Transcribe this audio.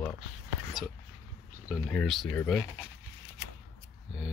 Out. That's it. So then here's the airbag.